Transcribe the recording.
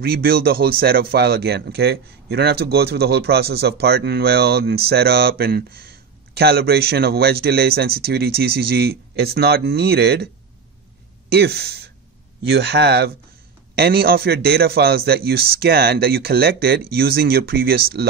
Rebuild the whole setup file again, okay? You don't have to go through the whole process of part and weld and setup and calibration of wedge delay, sensitivity, TCG. It's not needed if you have any of your data files that you scanned, that you collected using your previous